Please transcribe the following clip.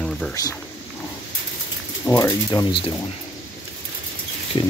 In reverse. What are you dummies doing? Getting